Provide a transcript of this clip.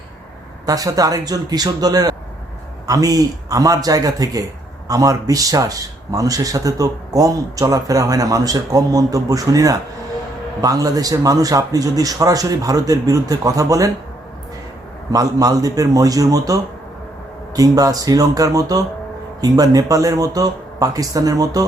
তার সাথে আরেকজন কৃষক দলের, আমি আমার জায়গা থেকে আমার বিশ্বাস, মানুষের সাথে তো কম চলাফেরা হয় না, মানুষের কম মন্তব্য শুনি না। বাংলাদেশের মানুষ, আপনি যদি সরাসরি ভারতের বিরুদ্ধে কথা বলেন, মালদ্বীপের মইজুর মতো কিংবা শ্রীলঙ্কার মতো কিংবা নেপালের মতো, পাকিস্তানের মতো।